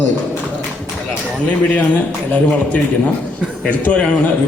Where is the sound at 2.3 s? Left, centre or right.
Left.